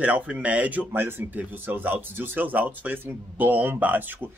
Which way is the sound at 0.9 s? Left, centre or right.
Right.